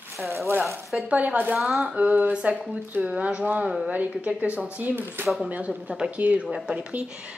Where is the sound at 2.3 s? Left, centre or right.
Centre.